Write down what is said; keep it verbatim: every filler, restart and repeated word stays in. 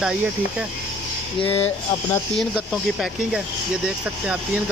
Die है, ठीक है। ये अपना तीन गत्तों की पैकिंग है, ये देख सकते हैं आप, तीन।